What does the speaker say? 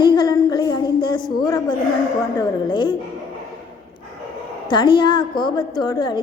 அணிகலன்களை அணிந்த சூரபதுமன் போன்றவர்களை தனியா கோபத்தோடு.